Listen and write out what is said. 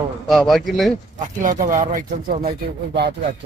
ആ, ബാക്കിയുള്ളത്? ബാക്കിയുള്ളതൊക്കെ വേറെ ഐറ്റംസ് ഒന്നായിട്ട് ഒരു ഭാഗത്ത്.